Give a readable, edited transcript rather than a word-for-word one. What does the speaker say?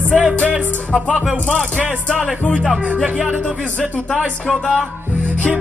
Wers, a Paweł ma gest, ale chuj tam, jak jadę, to wiesz, że tutaj szkoda.